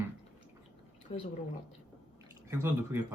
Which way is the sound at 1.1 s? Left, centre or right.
Centre.